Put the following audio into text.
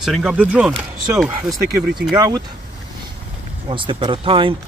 Setting up the drone. So let's take everything out, one step at a time.